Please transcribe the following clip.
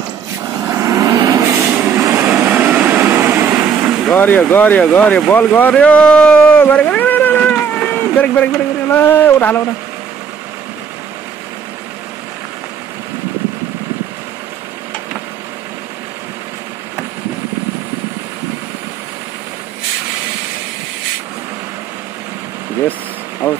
गर्यो गर्यो गर्यो बल गर्यो गर्यो गर्यो brake brake brake brake ल उठालो उठा। यस अब।